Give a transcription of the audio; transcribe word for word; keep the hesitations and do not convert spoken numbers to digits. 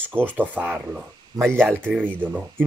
Nascosto a farlo, ma gli altri ridono.